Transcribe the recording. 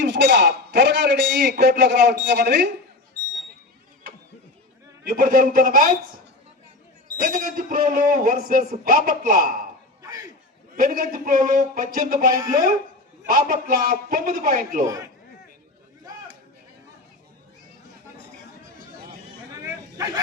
Teams కూడా త్వరగా ready అయ్యి కోర్టులోకి రావాల్సిందిగా మనవి. ఇప్పుడు జరుగుతున్న మ్యాచ్ పెనుగంచిప్రోలు వర్సెస్ బాపట్ల. పెనుగంచిప్రోలు 18 పాయింట్లు, బాపట్ల 9 పాయింట్లు.